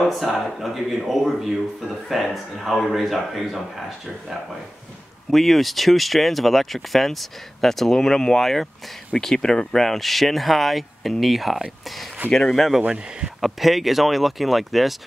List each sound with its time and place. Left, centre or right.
0.1 s speech: centre
5.3 s speech: centre
12.8 s speech: centre
13.4 s speech: centre